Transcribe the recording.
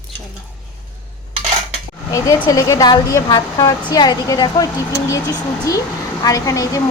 চলো, এই যে ছেলেকে ডাল দিয়ে ভাত খাওয়াচ্ছি, আর এদিকে দেখো টিফিন দিয়েছি সুজি, আর এখানে এই যে।